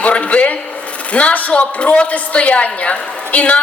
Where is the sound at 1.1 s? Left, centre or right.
Left.